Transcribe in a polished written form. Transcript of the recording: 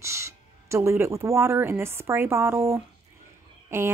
Dilute it with water in this spray bottle. And